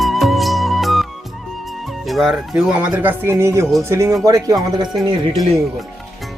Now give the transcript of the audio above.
এবার কেউ আমাদের কাছ থেকে নিয়ে গিয়ে হোলসেলিংও করে, কেউ আমাদের কাছ থেকে নিয়ে রিটেলিংও করে।